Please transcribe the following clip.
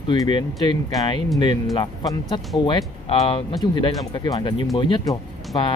Tùy biến trên cái nền là Funtouch OS. Nói chung thì đây là một cái phiên bản gần như mới nhất rồi. Và